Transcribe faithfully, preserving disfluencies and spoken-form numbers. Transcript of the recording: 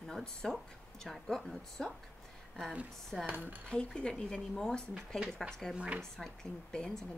An odd sock, which I've got, an odd sock. Um, some paper, you don't need any more. Some paper's about to go in my recycling bins. I'm gonna